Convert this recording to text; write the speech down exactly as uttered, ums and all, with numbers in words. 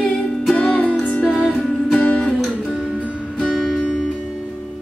It gets better.